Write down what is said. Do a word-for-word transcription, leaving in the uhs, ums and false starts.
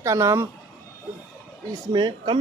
का नाम इसमें कम।